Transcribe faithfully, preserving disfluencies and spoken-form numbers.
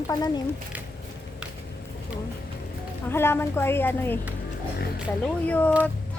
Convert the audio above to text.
Pananim. Oh. Ang halaman ko ay ano eh, saluyot,